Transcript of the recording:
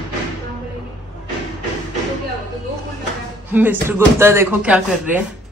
Mister Gupta देखो क्या कर रहे हैं।